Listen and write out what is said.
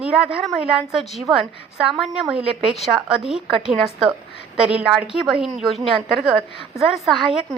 निराधार महिलांचं जीवन सामान्य महिलेपेक्षा अधिक कठीण असतं. तरी लाडकी बहीण योजनेअंतर्गत जर सहाय्यक.